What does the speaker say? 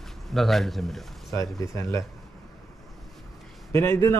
ഇതാ സാരി ഡിസൈൻ വരിക. സാരി ഡിസൈൻ അല്ലേ? പിന്നെ ഇത്.